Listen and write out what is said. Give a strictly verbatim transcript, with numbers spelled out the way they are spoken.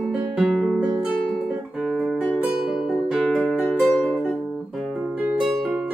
(no speech)